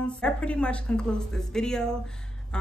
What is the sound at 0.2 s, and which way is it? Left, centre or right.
A woman's voice, centre.